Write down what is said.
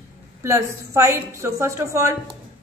plus 5. So first of all,